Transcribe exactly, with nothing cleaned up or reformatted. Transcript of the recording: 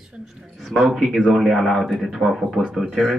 Smoking is only allowed at the twelve Apostle Terrace.